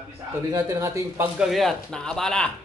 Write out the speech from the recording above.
Tuloy natin ang ating paggagayat na abala.